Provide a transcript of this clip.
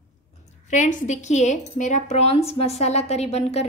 friends देखिए, मेरा prawns मसाला करी बनकर